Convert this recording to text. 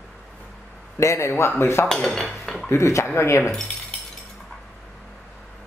Đen này đúng không ạ? Mình sóc thì tứ tử trắng cho anh em này.